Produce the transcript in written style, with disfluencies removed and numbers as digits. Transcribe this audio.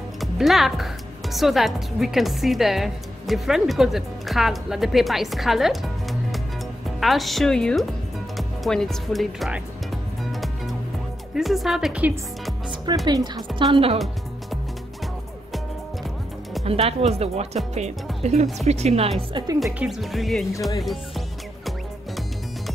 Black so that we can see the difference because the paper is colored. I'll show you when it's fully dry. This is how the kids' spray paint has turned out. And that was the water paint. It looks pretty nice. I think the kids would really enjoy this.